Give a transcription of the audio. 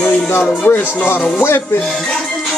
Million dollar wrist, know how to whip it.